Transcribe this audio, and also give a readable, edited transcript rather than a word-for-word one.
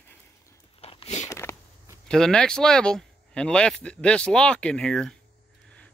To the next level and left this lock in here.